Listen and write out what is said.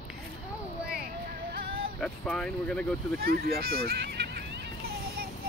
That's fine. We're gonna go to the koozie afterwards.